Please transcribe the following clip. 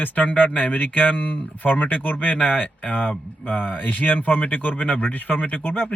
Standard না American ফরম্যাটে করবে, না এশিয়ান ফরম্যাটে করবে, না ব্রিটিশ ফরম্যাটে করবে, আপনি।